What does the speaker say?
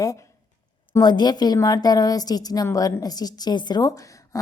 ಮಧ್ಯೆ ಫಿಲ್ ಮಾಡ್ತಾ ಇರೋ stitch number, stitch ಹೆಸರು.